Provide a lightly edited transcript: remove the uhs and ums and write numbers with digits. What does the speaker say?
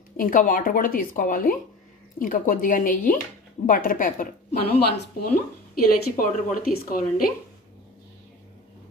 ఇంకా వాటర్ కూడా తీసుకోవాలి. ఇంకా కొద్దిగా నెయ్యి, బటర్ పేపర్. మనం 1 స్పూన్ ఇలైచీ పౌడర్ కూడా తీసుకోవాలండి.